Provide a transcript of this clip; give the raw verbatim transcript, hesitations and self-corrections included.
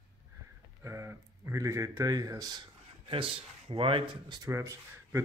Uh, Mille G T has S white straps, but